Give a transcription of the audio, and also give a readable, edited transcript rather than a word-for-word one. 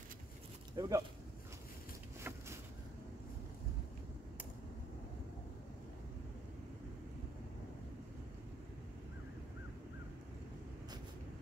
Here we go.